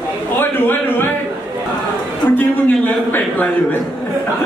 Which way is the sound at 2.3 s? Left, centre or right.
Left.